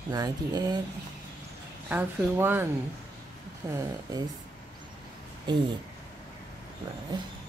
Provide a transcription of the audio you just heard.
98. L31 is 8. Right.